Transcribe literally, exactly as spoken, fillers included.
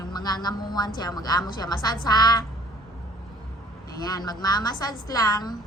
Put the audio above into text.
Mangangamuhan siya, mag-amo siya. Massage ha. Ayan, magmamassage lang.